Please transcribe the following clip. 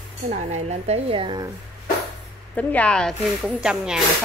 Cái nồi này lên tới tính ra là thêm cũng 100.000.